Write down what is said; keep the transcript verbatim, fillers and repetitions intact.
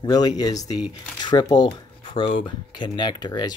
really is the triple probe connector. As